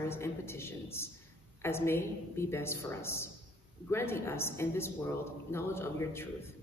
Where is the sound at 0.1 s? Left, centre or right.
Centre.